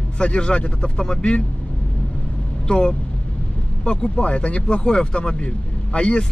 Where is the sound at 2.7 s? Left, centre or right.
Left.